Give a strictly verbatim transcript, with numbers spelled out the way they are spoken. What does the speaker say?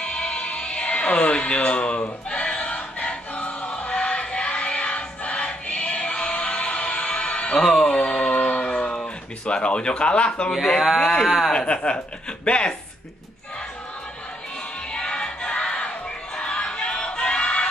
Onyo. Oh. Ini suara Onyo kalah sama Yes. B S B. Best.